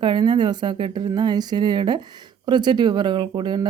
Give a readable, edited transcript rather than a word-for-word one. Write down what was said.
കഴിഞ്ഞ ദിവസമൊക്കെ ഇട്ടിരുന്ന ഐശ്വര്യയുടെ കുറച്ച് ട്യൂബറുകൾ കൂടിയുണ്ട്.